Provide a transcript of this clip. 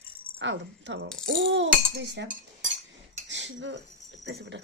Aldım, tamam. Oo, neyse. Şunu neyse burada.